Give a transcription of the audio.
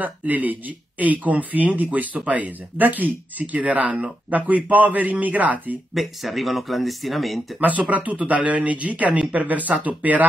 Le leggi e i confini di questo paese. Da chi, si chiederanno? Da quei poveri immigrati? Beh, se arrivano clandestinamente, ma soprattutto dalle ONG che hanno imperversato per